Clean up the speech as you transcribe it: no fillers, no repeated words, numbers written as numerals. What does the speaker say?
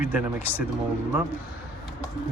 Bir denemek istedim oğlumdan.